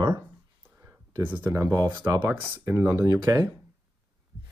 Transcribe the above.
This is the number of Starbucks in London, UK.